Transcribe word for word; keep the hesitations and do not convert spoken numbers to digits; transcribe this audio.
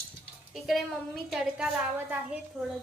इकडे मम्मी तडका लावत आहे थोडं.